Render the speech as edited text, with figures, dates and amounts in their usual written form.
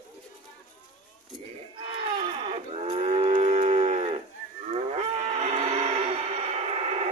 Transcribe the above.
(no speech)